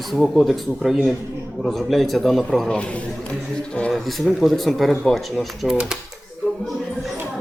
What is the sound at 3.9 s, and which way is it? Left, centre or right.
A man's voice, centre.